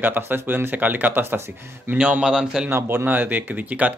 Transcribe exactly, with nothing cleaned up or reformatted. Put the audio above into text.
Εγκαταστάσεις που δεν είναι σε καλή κατάσταση. Μια ομάδα, αν θέλει να μπορεί να διεκδικεί κάτι.